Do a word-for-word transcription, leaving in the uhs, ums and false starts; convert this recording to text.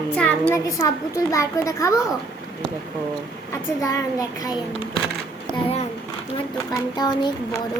আচ্ছা, আপনাকে সব পুতুল বার করে দেখাবো? এই দেখো। আচ্ছা দাঁড়ান, দেখাই আমি। দাঁড়ান, আমার দোকানটা অনেক বড়।